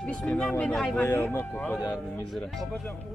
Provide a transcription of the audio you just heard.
Bismillah, beni ayvanı. もここであるの珍しい。